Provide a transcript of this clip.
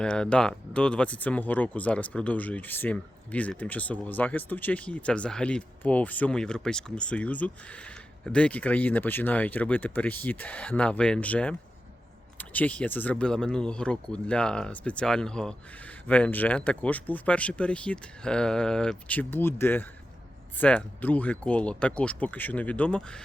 Да, до 27-го року зараз продовжують всім візи тимчасового захисту в Чехії. Це взагалі по всьому Європейському Союзу. Деякі країни починають робити перехід на ВНЖ. Чехія це зробила минулого року для спеціального ВНЖ. Також був перший перехід. Чи буде це друге коло, також поки що невідомо.